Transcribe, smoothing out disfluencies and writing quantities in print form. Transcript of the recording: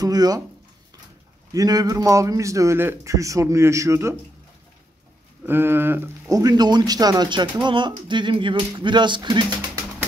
Kurtuluyor. Yine öbür mavimiz de öyle tüy sorunu yaşıyordu. O gün de 12 tane açacaktım ama dediğim gibi biraz kırık.